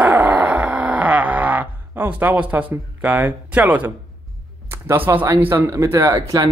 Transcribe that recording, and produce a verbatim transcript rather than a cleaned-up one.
Oh, Star Wars Tassen. Geil. Tja, Leute. Das war's eigentlich dann mit der kleinen